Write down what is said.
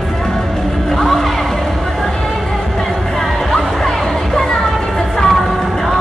โอเค ว่าตัวเองนั้นเป็นใคร ในขณะที่จะทำ